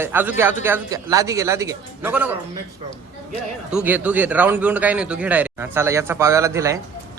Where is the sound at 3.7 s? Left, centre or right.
Centre.